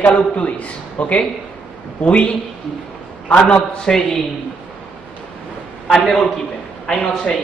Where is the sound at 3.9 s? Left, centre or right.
Centre.